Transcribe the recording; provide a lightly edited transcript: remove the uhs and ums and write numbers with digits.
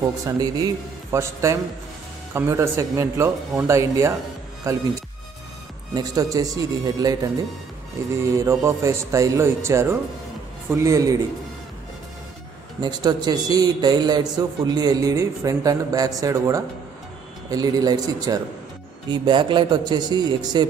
Folks అండి. ఇది first time commuter సెగ్మెంట్లో హోండా ఇండియా కల్పించింది. నెక్స్ట్ వచ్చేసి ఇది హెడ్ లైట్ అండి. ఇది రోబోఫేస్ స్టైల్లో ఇచ్చారు, fully LED. Next వచ్చేసి tail lights fully LED, front and back side కూడా ఎల్ఈడి లైట్స్ ఇచ్చారు. ఈ బ్యాక్ లైట్ వచ్చేసి ఎక్స్ఏ.